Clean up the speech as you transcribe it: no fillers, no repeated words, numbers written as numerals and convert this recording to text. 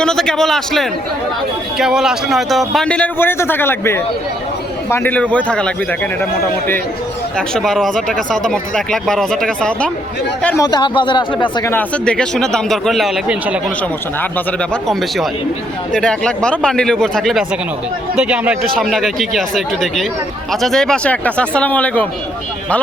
তো কেবল আসলেন, কেবল আসলেন, হয়তো বান্ডিলের উপরেই তো থাকা লাগবে, বান্ডিলের উপরেই থাকা লাগবে। দেখেন এটা মোটামুটি 112,000 টাকা চাওয়া দাম, অর্থাৎ 1,12,000 টাকা চাওয়া দাম। এর মধ্যে হাট বাজারে আসলে বেচা কেনা আছে, দেখে শুনে দাম দর করে নেওয়া লাগবে ইনশাল্লাহ, কোনো সমস্যা নেই। হাট বাজারের ব্যাপার কম বেশি হয়। তো এটা 1,12,000, বান্ডিলের উপর থাকলে বেচা কেনা হবে। দেখি আমরা একটু সামনে আগে কী কী আছে একটু দেখি। আচ্ছা, যে এই পাশে একটা আছে। আসসালামু আলাইকুম, ভালো।